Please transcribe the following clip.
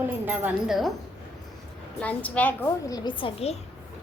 ಸ್ಕೂಲಿಂದ ಬಂದು lunch bag ಇಲ್ಲಿ ಬಿಸಾಕಿ.